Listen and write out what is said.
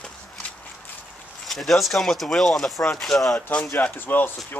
It does come with the wheel on the front tongue jack as well, so if you